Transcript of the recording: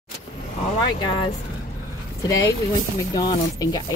All right, guys. Today we went to McDonald's and got a